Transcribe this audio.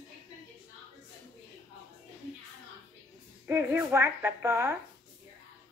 Do you want the ball?